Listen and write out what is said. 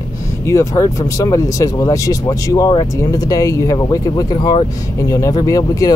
You have heard from somebody that says, well, that's just what you are at the end of the day. You have a wicked, wicked heart, and you'll never be able to get